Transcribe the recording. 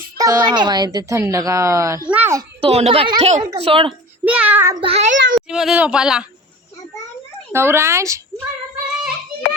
तर हवा येते थंडगार. नाही. तोंड बघ, ठेव, सोड. मी बाहेर मध्ये झोपाला नवराज.